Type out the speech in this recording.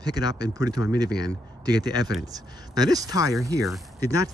Pick it up and put it into my minivan to get the evidence. Now this tire here did not